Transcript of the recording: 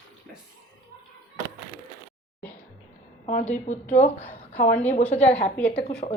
আমার দুই পুত্র খাবার নিয়ে বসেছে, আর হ্যাপি একটা খুব।